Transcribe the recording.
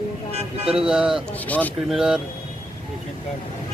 इतर non criminal.